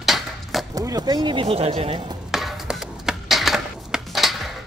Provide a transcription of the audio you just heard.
오히려 back lip이 더 잘 되네.